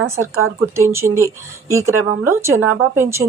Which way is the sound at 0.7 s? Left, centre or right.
Centre.